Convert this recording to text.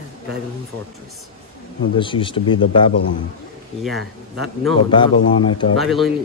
Babylon Fortress. Well, this used to be the Babylon. Yeah, but no. But Babylon, I thought. Babylon.